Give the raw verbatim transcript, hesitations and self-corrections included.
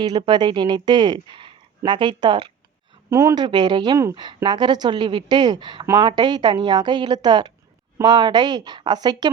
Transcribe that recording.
இழுப்பதை நினைத்து நகைத்தார். மூன்று பேரையும் நகரச் சொல்லிவிட்டு மாட்டை தனியாக இழுத்தார். மாடை அசைக்க.